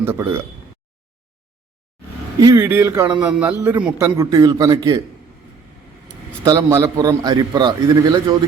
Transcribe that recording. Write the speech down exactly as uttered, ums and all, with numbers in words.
ബന്ധപ്പെടുക. ഈ വീഡിയോയിൽ കാണുന്ന നല്ലൊരു മുട്ടൻകുട്ടി വിൽപ്പനയ്ക്ക്. സ്ഥലം മലപ്പുറം അരിപ്ര. ഇതിന് വില ചോദിക്കുന്നത്.